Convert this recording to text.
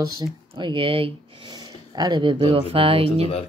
Ojej, ale by było Dobrze, fajnie.